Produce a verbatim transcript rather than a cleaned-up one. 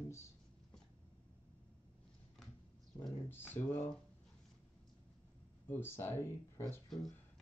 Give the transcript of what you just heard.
Leonard Sewell. Osai, press proof.